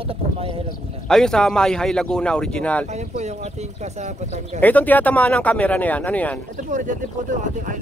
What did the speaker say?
Ito from Majayjay, Laguna. Ayun sa Majayjay Laguna original. Ayun po yung ating Casa Batangas. Eh, itong tinatamaan ng camera na yan, ano yan? Ito po, original din po ito, ating.